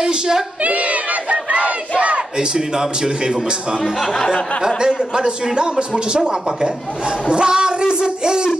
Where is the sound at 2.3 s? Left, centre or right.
Right.